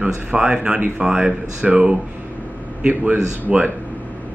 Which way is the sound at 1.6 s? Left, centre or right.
Right.